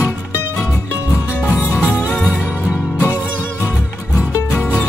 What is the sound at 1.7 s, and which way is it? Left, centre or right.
Music, centre.